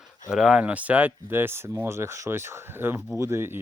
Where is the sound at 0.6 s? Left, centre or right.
Right.